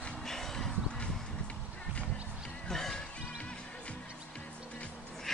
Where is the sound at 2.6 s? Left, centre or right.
Centre.